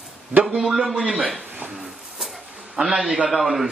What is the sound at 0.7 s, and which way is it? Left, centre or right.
Speech, centre.